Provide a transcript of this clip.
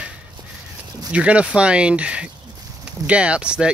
You're going to find gaps that